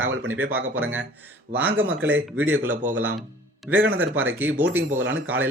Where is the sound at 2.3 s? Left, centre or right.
Centre.